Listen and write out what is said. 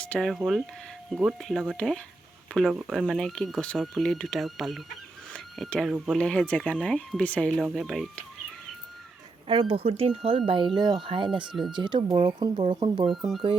হ'ল গোট, লগতে ফুলৰ মানে কি গছৰ পুলি দুটাও পালোঁ। এতিয়া ৰুবলৈহে জেগা নাই, বিচাৰি লওঁগৈ বাৰীত। আৰু বহুত দিন হ'ল বাৰীলৈ অহাই নাছিলোঁ, যিহেতু বৰষুণ বৰষুণ বৰষুণ কৰি।